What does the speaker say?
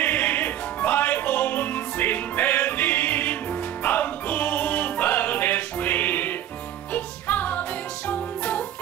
Bei uns in Berlin, am Ufer der Spree. Ich habe schon so